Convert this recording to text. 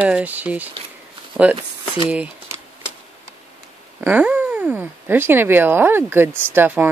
Sheesh. Let's see. Oh, there's going to be a lot of good stuff on.